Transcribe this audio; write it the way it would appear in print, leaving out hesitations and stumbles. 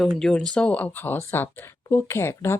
โยนโซ่เอาขอสับ พวกแขกรับ